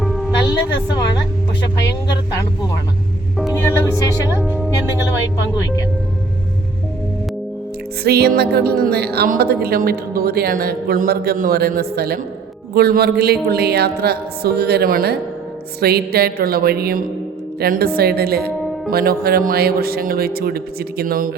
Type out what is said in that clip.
നല്ല രസമാണ്, പക്ഷെ ഭയങ്കര തണുപ്പുമാണ്. ഇനിയുള്ള വിശേഷങ്ങൾ ഞാൻ നിങ്ങളുമായി പങ്കുവയ്ക്കാം. ശ്രീനഗറിൽ നിന്ന് 50 കിലോമീറ്റർ ദൂരെയാണ് ഗുൽമർഗ് എന്ന് പറയുന്ന സ്ഥലം. ഗുൽമർഗിലേക്കുള്ള യാത്ര സുഖകരമാണ്. സ്ട്രെയിറ്റായിട്ടുള്ള വഴിയും രണ്ട് സൈഡിൽ മനോഹരമായ വൃക്ഷങ്ങൾ വെച്ച് പിടിപ്പിച്ചിരിക്കുന്നതും.